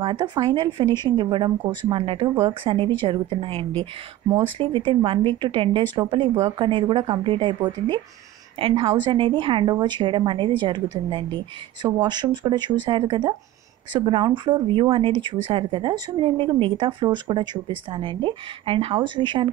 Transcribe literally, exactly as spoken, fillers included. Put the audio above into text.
తర్వాత final finishing ఇవ్వడం కోసం అన్నట్టు వర్క్స్ అనేవి జరుగుతున్నాయండి. Mostly within one week to ten days లోపల ఈ వర్క్ అనేది కూడా కంప్లీట్ అయిపోతుంది. అండ్ హౌస్ అనేది హ్యాండ్ ఓవర్ చేయడం అనేది జరుగుతుందండి. సో వాష్రూమ్స్ కూడా చూసారు కదా. So ground floor view అనేది చూసారు కదా. సో నేను మీకు మిగతా ఫ్లోర్స్ కూడా చూపిస్తానండి. అండ్ హౌస్ విషయానికి.